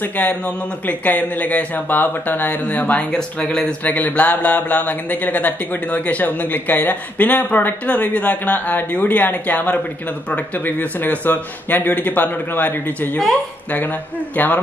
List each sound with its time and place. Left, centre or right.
0.0 s speech: left